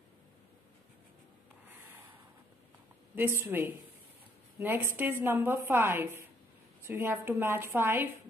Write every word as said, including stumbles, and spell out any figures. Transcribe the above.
This way. Next is number five. So you have to match five.